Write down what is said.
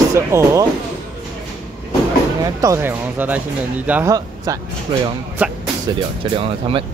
是哦。到台红色大新人，你家好，在瑞阳在16、902他们。